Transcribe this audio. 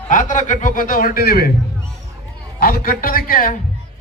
ಆ ತರ ಕಟ್ಬೇಕು ಅಂತ ಹೊರಟಿದೀವಿ. ಅದು ಕಟ್ಟೋದಕ್ಕೆ.